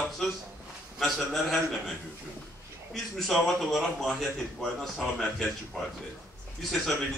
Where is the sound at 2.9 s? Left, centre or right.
Centre.